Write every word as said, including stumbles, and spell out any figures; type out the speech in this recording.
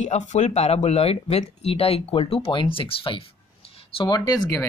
A full paraboloid with eta equal to zero point six five. So what is given?